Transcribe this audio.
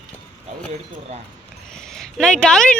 கவுரு எடுத்து விட்றான். நான் கௌரி.